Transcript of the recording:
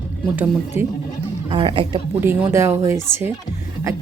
মোটামুটি। আর একটা পুডিংও দেওয়া হয়েছে।